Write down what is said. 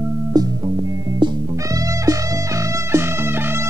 (no speech)